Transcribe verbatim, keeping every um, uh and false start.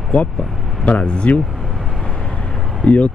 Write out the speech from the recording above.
Copa Brasil. E eu